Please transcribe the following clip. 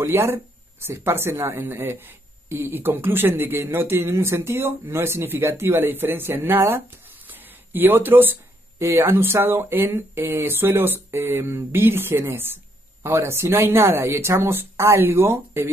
Foliar, se esparcen y concluyen de que no tiene ningún sentido, no es significativa la diferencia en nada. Y otros han usado en suelos vírgenes. Ahora, si no hay nada y echamos algo,